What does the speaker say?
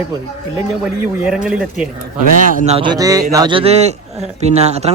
പോയി. ഇല്ല, ഞാൻ വലിയ ഉയരങ്ങളിലെത്തിയാണ്. ഇവൻ നവജോത് പിന്നെ എത്ര.